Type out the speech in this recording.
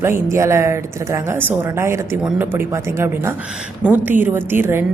இந்தியாவில் எடுத்திருக்கிறாங்க. ஸோ 2001 படி பார்த்தீங்க அப்படின்னா 122.